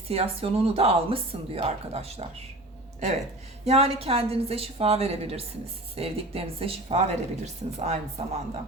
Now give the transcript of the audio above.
İnisiyasyonunu da almışsın diyor arkadaşlar. Evet. Yani kendinize şifa verebilirsiniz. Sevdiklerinize şifa verebilirsiniz aynı zamanda.